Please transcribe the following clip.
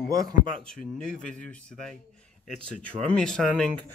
Welcome back to a new video today. It's a Troymia signing.